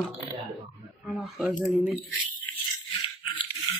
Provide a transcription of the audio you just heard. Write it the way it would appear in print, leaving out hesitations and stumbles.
放到盒子里面。